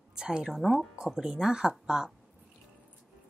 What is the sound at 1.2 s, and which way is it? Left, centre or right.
Speech, centre.